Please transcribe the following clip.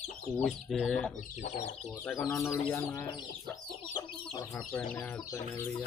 Wis, Dek, wis dicoba. Tekon ana liyan ae. Karo HP-ne liyan.